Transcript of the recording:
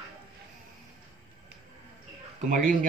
Kembali.